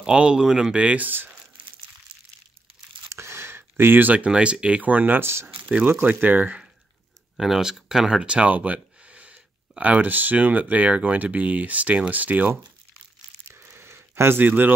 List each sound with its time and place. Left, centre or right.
0.0 s speech: centre
0.7 s speech: right
3.1 s a sound: right
4.3 s speech: centre
5.2 s speech: right
6.0 s speech: right
7.3 s speech: centre
8.2 s speech: right
13.7 s a sound: right
14.4 s speech: right